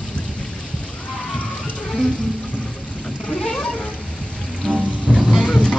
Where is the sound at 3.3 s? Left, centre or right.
Left.